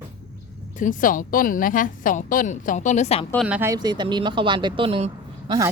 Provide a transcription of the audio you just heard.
ถึงสองต้นนะคะสองต้นสองต้นหรือสามต้นนะคะ FC แต่มีมะขวานไปต้นหนึ่งมหา